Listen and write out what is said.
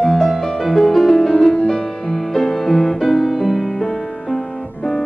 (no speech)